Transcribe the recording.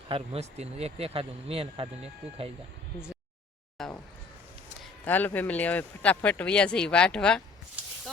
સારું મસ્તીનું એક તે ખાધું ને મેં ખાધું ને એક તું ખાઈ જા. તો હાલો ફેમિલી, હવે ફટાફટ વયા જઈ વાઢવા.